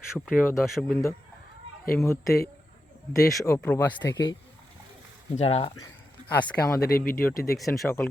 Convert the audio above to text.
সুপ্রিয় দর্শকবৃন্দ, এই মুহূর্তে দেশ ও প্রবাস থেকে যারা আজকে আমাদের এই ভিডিওটি দেখছেন সকল।